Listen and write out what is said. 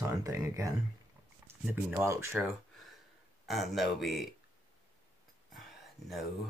Thing again. There'll be no outro, and there'll be no.